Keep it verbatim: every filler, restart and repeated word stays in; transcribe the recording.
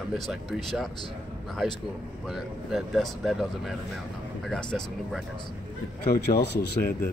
I missed like three shots in high school, but that that's, that doesn't matter now. No, I got to set some new records. Coach also said that.